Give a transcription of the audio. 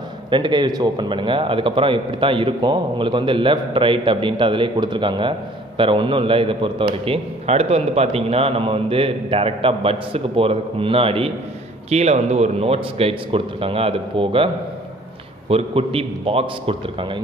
ரெண்டு கை வச்சு ஓப்பன் பண்ணுங்கள். அதுக்கப்புறம் இப்படி தான் இருக்கும். உங்களுக்கு வந்து லெஃப்ட் ரைட் அப்படின்ட்டு அதிலே கொடுத்துருக்காங்க. வேறு ஒன்றும் இல்லை இதை பொறுத்த வரைக்கும். அடுத்து வந்து பார்த்தீங்கன்னா நம்ம வந்து டேரெக்டாக பட்ஸுக்கு போகிறதுக்கு முன்னாடி கீழே வந்து ஒரு நோட்ஸ் கைட்ஸ் கொடுத்துருக்காங்க. அது போக ஒரு குட்டி பாக்ஸ் கொடுத்துருக்காங்க.